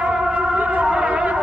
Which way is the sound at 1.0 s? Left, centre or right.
Right.